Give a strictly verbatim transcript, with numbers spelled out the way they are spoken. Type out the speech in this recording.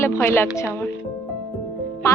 ভয় লাগছে আমার।